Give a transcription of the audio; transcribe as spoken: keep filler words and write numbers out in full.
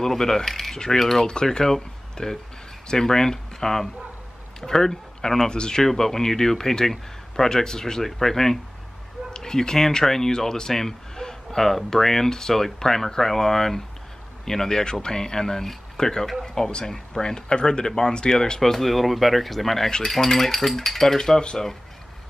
A little bit of just regular old clear coat, the same brand. Um, I've heard, I don't know if this is true, but when you do painting projects, especially spray painting, if you can try and use all the same uh, brand, so like primer, Krylon, you know, the actual paint, and then clear coat, all the same brand. I've heard that it bonds together supposedly a little bit better because they might actually formulate for better stuff, so.